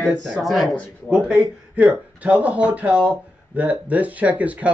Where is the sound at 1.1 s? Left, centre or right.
Centre.